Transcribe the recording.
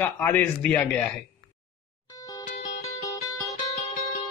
का आदेश दिया गया है।